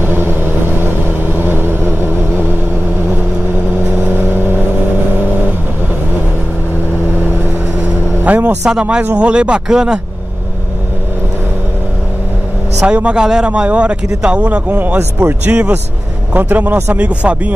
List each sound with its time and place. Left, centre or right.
0.0 s vehicle: right
4.0 s vehicle: right
8.2 s vehicle: right
8.6 s a man's voice: centre
12.8 s a man's voice: centre
15.0 s a man's voice: right